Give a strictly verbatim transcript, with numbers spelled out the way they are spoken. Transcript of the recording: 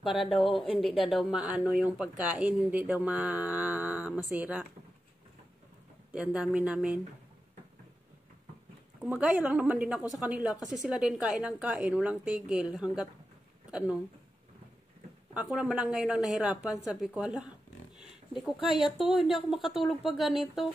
Para daw hindi da daw maano yung pagkain, hindi daw ma masira. Di ang dami namin. Gumagaya lang naman din ako sa kanila kasi sila din kain ng kain, walang tigil hanggat ano. Ako naman ang ngayon ang nahirapan, sabi ko, hala, hindi ko kaya to, hindi ako makatulog pag ganito.